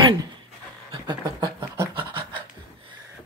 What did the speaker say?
Run.